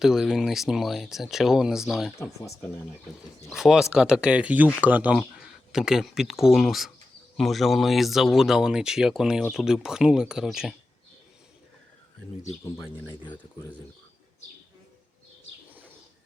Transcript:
Він не знімається. Чого, не знаю. Там фаска, наверное, якась десь. Фаска така, як юбка, там таке під конус. Може, воно із завода вони чи як вони його туди пхнули, коротше. А ну йди в комбайні найди таку резинку.